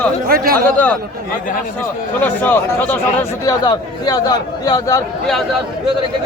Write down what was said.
1600, 1700, 1800, 2000, 2000, 2000, 2000, 2000।